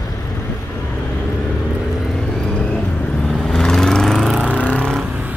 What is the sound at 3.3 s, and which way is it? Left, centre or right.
Vehicle, centre.